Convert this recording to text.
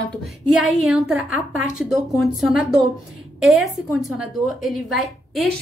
E aí entra a parte do condicionador. Esse condicionador, ele vai